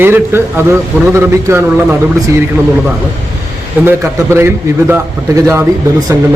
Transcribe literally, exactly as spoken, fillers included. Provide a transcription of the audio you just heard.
നേരിട്ട് അത് പുനർനിർമ്മിക്കാനുള്ള നടപടി സ്വീകരിക്കണമെന്നുള്ളതാണ് ഇന്ന് കട്ടപ്പനയിൽ വിവിധ പട്ടികജാതി ദളിത് സംഘടന.